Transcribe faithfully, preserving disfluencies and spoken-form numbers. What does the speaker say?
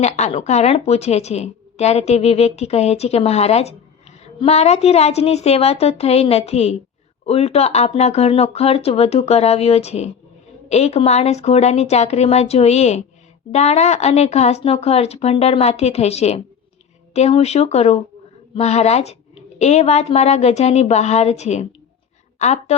આનું કારણ પૂછે છે ત્યારે તે વિવેકથી કહે છે કે મહારાજ, મારાથી રાજની સેવા તો થઈ નથી, ઉલટો આપના ઘરનો ખર્ચ વધુ કરાવ્યો છે. એક માણસ ઘોડાની ચાકરીમાં જોઈએ, દાણા અને ઘાસનો ખર્ચ ભંડારમાંથી થશે, તે હું શું કરું? મહારાજ, એ વાત મારા ગજાની બહાર છે. આપ તો